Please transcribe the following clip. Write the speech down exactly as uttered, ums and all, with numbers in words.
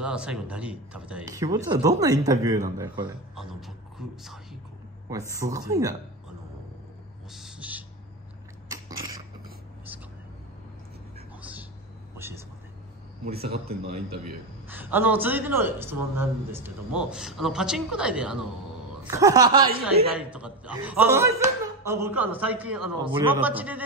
最後何食べたい？気持ちはどんなインタビューなんだよこれ。あの僕最後お前すごいな。あのお寿司ですかね。お寿司美味しいですもんね。盛り下がってんなインタビュー。あの続いての質問なんですけども、あのパチンコ台であのしたい台とかって、ああのあ僕あの最近あのスマパチで。